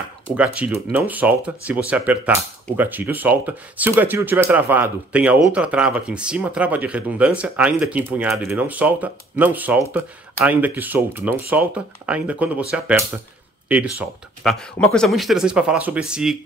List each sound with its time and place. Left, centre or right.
0.4 s speech: centre